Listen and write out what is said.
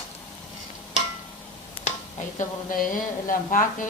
பைத்த உருண்டை எல்லாம் பார்க்கவே.